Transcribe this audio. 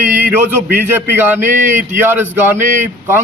ఈరోజు బీజేపీ కానీ టీఆర్ఎస్ కానీ.